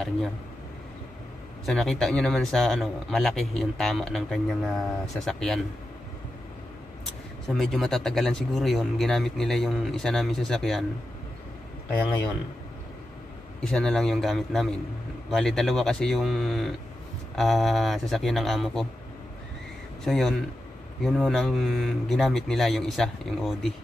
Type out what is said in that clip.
Nyo. So nakita nyo naman sa ano, malaki yung tama ng kanyang sasakyan. So medyo matatagalan siguro yon. Ginamit nila yung isa namin sasakyan. Kaya ngayon, isa na lang yung gamit namin. Bali dalawa kasi yung sasakyan ng amo ko. So yun muna ang ginamit nila, yung isa, yung Audi.